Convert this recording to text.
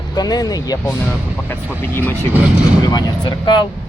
Тканини, є повний електропакет склопідіймачів, електрорегулювання дзеркал.